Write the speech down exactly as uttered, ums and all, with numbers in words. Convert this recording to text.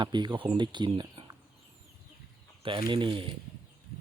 ปีก็คงได้กินอ่ะ แต่อันนี้นี่